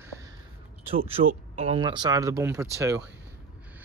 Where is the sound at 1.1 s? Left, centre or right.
Right.